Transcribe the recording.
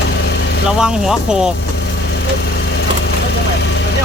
ระวังหัวโขก